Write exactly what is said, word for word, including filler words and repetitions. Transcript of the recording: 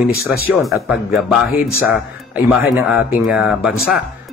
Administrasyon at pagbahid sa imahe ng ating uh, bansa.